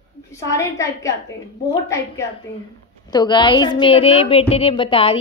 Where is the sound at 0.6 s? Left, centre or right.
Centre.